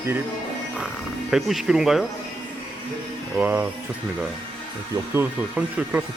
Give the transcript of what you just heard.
190kg인가요? 와, 미쳤습니다. 역도 선수 선출 클래스.